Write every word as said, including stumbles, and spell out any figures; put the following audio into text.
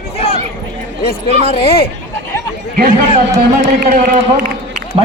ಏ, ಸ್ಪೀಡ್ ಮಾಡ್ರಿ. ಗೇಸ್ಗಡ್ ದಯಮಾಡಿ ಈ ಕಡೆ ಬರಬೇಕು.